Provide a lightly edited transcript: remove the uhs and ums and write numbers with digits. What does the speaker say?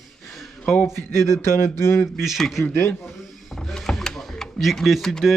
Hava filtre de tanıdığınız bir şekilde. Ciklesi de.